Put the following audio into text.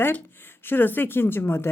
Şurası ikinci model.